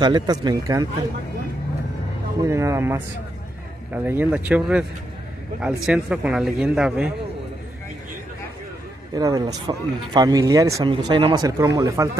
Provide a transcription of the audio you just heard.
Aletas me encantan. Miren nada más. La leyenda Chevrolet al centro con la leyenda B. Era de las familiares, amigos. Ahí nada más el cromo le falta.